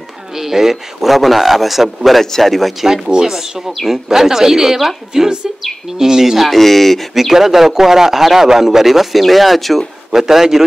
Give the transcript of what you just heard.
Urabona abasa baracyari bake rwose. Bashoboka. Kandi Baracyari bake. abayireba views ni nyinshi cyane. Bigaragara ko hari abantu bareba filime yacu bataragira.